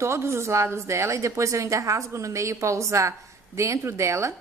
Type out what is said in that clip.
Todos os lados dela e depois eu ainda rasgo no meio pra usar dentro dela.